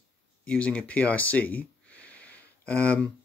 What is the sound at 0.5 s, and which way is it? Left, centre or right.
Speech, centre.